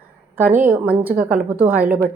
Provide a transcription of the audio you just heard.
కానీ మంచిగా కలుపుతూ హైలో పెట్టి.